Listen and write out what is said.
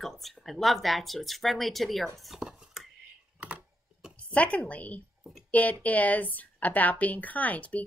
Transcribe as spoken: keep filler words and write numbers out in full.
I love that. So it's friendly to the earth. Secondly, it is about being kind. Be